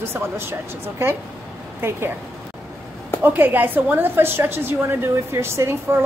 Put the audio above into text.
Do some of those stretches, okay? Take care. Okay, guys, so one of the first stretches you want to do if you're sitting for a